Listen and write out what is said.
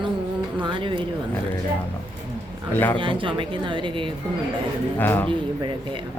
3-4 പേര് വന്നു. 4 പേര് വന്നു. അവിടെ ഞാൻ ചുമക്കുന്നവർ കേൾക്കുന്നുണ്ടായിരുന്നു ജോലി ചെയ്യുമ്പോഴൊക്കെ.